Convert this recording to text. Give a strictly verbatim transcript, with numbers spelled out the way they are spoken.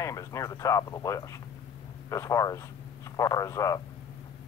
Is near the top of the list as far as as far as uh,